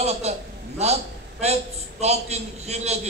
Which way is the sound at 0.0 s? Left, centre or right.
Right.